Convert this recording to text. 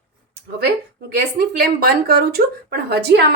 હવે હું ગેસની ફ્લેમ બંધ કરું છું, પણ હજી આમાં.